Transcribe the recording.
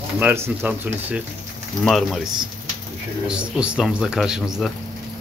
Mersin tantunisi Marmaris. Ustamız da karşımızda.